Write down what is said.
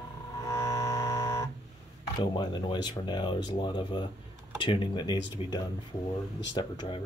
Don't mind the noise for now. There's a lot of tuning that needs to be done for the stepper driver.